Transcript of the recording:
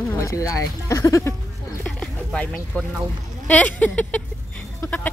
មកឈឺដែរ បាយមិញគុណនៅ។